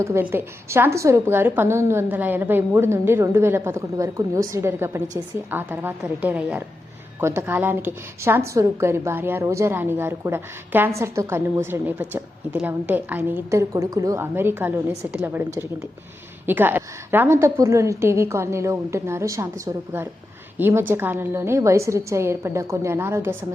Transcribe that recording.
వెళ్తే శాంతిస్వరూప్ గారు 1983 నుండి 2011 వరకు న్యూస్ రీడర్గా పనిచేసి ఆ తర్వాత రిటైర్ అయ్యారు. కొంతకాలానికి శాంతిస్వరూప్ గారి భార్య రోజారాణి గారు కూడా క్యాన్సర్తో కన్నుమూసిన నేపథ్యం. ఇదిలా ఉంటే ఆయన ఇద్దరు కొడుకులు అమెరికాలోనే సెటిల్ అవ్వడం జరిగింది. ఇక రామంతపూర్లోని టీవీ కాలనీలో ఉంటున్నారు శాంతిస్వరూప్ గారు. ఈ మధ్య కాలంలోనే వయసు రీత్యా ఏర్పడ్డ కొన్ని అనారోగ్య సమస్యలు.